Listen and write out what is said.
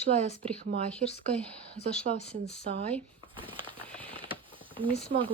Шла я с парикмахерской, зашла в Сенсай. Не смогла.